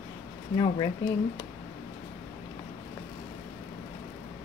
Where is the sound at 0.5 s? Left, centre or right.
Centre.